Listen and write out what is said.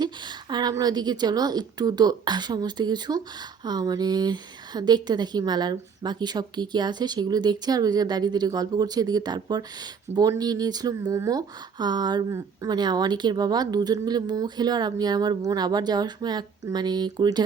আর আমরা ওদিকে চলো একটু তো সমস্ত কিছু মানে দেখতে থাকি মেলার বাকি সব কী কী আছে সেগুলো দেখছি। আর ওই যে দাঁড়িয়ে দাঁড়িয়ে গল্প করছে এদিকে। তারপর বোন নিয়ে নিয়েছিল মোমো, আর মানে অনেকের বাবা দুজন মিলে মোমো খেলো। আর আমি আর আমার বোন আবার যাওয়ার সময় এক মানে 20 টাকা।